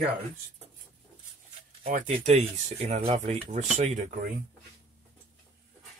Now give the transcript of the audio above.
Goes. I did these in a lovely Reseda green.